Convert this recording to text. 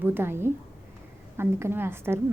ఉబ్బుతాయి, అందుకని వేస్తారు.